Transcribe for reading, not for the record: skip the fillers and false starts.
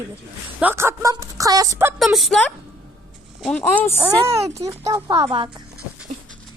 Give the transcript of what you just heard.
Lan katman kayası patlamış lan. Onu set. Evet, ilk defa bak.